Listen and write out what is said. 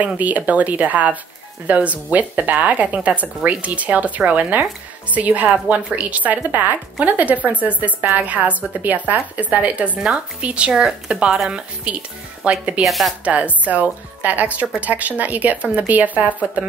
The ability to have those with the bag. I think that's a great detail to throw in there. So you have one for each side of the bag. One of the differences this bag has with the BFF is that it does not feature the bottom feet like the BFF does. So that extra protection that you get from the BFF with the